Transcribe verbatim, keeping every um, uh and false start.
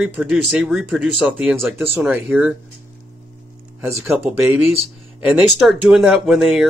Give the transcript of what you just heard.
Reproduce, they reproduce off the ends. Like this one right here has a couple babies, and they start doing that when they